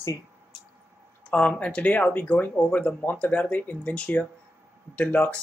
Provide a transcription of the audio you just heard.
And today I'll be going over the Monteverde Invincia Deluxe